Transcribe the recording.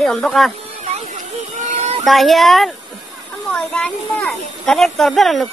Awm bawk a, tah hian kan actor ber.